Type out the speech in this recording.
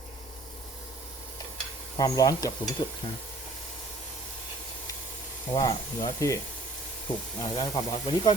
ความร้อนเกือบสูงสุดนะ เพราะว่าเนื้อที่ สุกได้ความร้อนวันนี้ก็